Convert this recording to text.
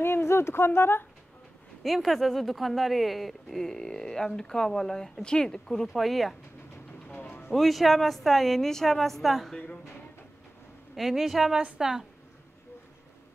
این زو دکانداره؟ این کس از او دکاندار امریکا والایه، چی، اروپاییه. اویش هم هسته، اینیش هم هسته، اینیش هم هسته.